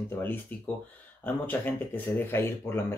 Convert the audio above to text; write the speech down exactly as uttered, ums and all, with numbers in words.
Balístico. Hay mucha gente que se deja ir por la